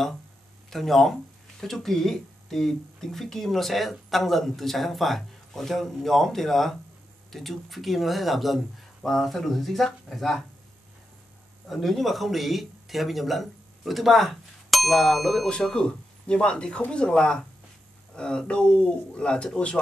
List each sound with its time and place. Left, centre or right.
0.7 s speech: centre
11.6 s speech: centre